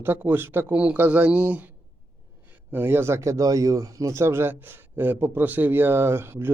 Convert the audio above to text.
Так ось в такому казані я закидаю, ну це вже попросив я в